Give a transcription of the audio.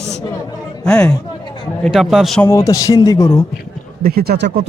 হ্যাঁ, এটা আপনার সম্ভবত সিন্ধি গরু। দেখি চাচা কত।